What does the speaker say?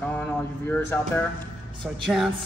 On all you viewers out there. So Chance.